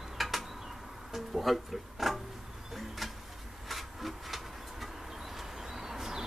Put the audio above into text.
Well, hopefully.